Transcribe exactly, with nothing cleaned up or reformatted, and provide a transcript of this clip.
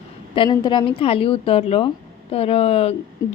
त्यानंतर आम्ही खाली उतरलो तर.